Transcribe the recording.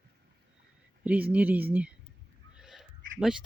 Різні, різні. Бачите?